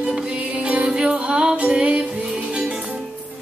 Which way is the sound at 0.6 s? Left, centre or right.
Centre.